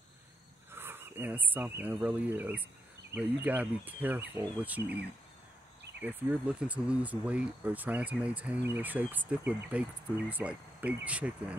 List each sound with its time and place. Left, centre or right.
0.7 s speech: centre
6.0 s speech: centre